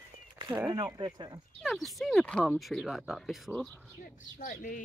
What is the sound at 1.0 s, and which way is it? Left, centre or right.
Speech, right.